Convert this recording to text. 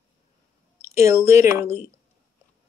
It literally.